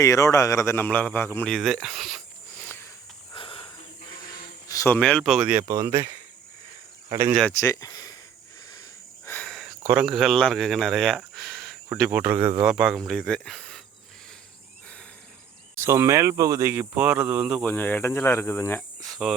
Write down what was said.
ஈரோடு ஆகிறத நம்மளால் பார்க்க முடியுது. ஸோ மேல் பகுதியை இப்போ வந்து அடைஞ்சாச்சு. குரங்குகள்லாம் இருக்குங்க, நிறையா குட்டி போட்டிருக்கிறதெல்லாம் பார்க்க முடியுது. ஸோ மேல் பகுதிக்கு போகிறது வந்து கொஞ்சம் இடைஞ்சலாக இருக்குதுங்க. ஸோ.